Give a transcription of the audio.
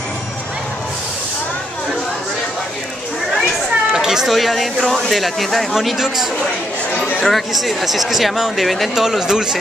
Aquí estoy adentro de la tienda de Honeydukes. Creo que aquí así es que se llama, donde venden todos los dulces.